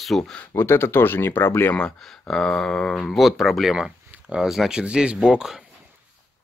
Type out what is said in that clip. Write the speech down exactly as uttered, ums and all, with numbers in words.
Вот это тоже не проблема. Вот проблема. Значит, здесь бок.